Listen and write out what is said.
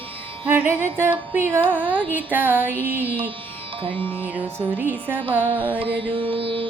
ಹಡೆದ ತಪ್ಪಿಗಾಗಿ ತಾಯಿ ಕಣ್ಣೀರು ಸುರಿಸಬಾರದು.